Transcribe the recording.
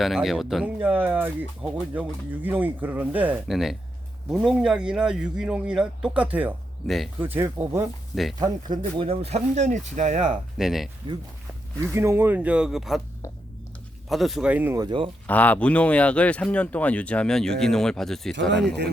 아니, 게 어떤 무농약하고 이제 뭐 유기농이 그러는데 네네. 무농약이나 유기농이나 똑같아요. 네. 그 재배법은 네. 단 근데 뭐냐면 3년이 지나야 네네. 유기농을 이제 그 받을 수가 있는 거죠. 아, 무농약을 3년 동안 유지하면 유기농을 받을 수 있다라는 전환이 되는. 거군요.